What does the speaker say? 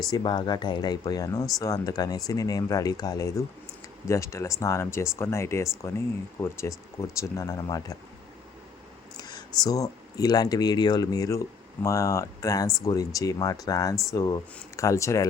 బాగా టైర్డ్ అయిపోయాను. సో అందుకనేసి నేనేం రెడీ కాలేదు. జస్ట్ అలా స్నానం చేసుకొని నైట్ వేసుకొని కూర్చున్నాను అనమాట. సో ఇలాంటి వీడియోలు మీరు మా ట్రాన్స్ గురించి, మా ట్రాన్స్ కల్చర్ ఎలా.